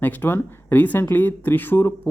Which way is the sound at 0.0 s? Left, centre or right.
Left.